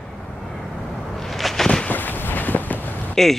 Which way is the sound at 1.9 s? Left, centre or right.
Left.